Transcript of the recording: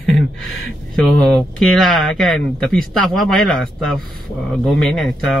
So okay lah kan. Tapi staff ramai lah, staff government kan, staff.